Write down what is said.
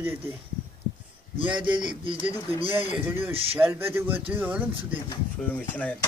Dedi. Niye dedi? Biz dedik ki niye yıkılıyor? Şerbeti götürüyor oğlum su dedi. Suyun içine.